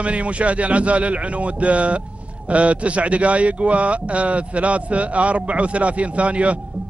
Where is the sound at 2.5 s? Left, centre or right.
Right.